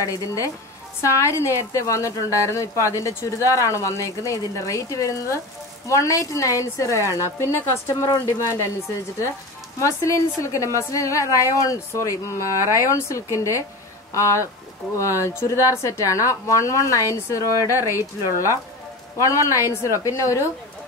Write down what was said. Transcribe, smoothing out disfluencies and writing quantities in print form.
ഇതിന്റെ സാരി നേരത്തെ വന്നിട്ടുണ്ടായിരുന്നു, ഇപ്പൊ അതിന്റെ ചുരിദാറാണ് വന്നേക്കുന്നത്. ഇതിന്റെ റേറ്റ് വരുന്നത് 1890 ആണ്. പിന്നെ customer on demand അനുസരിച്ചിട്ട് muslin സിൽക്കിന്റെ, muslin rayon, sorry, rayon സിൽക്കിന്റെ churidar സെറ്റാണ് 1190-യുടെ റേറ്റിലുള്ള 1190. പിന്നെ ഒരു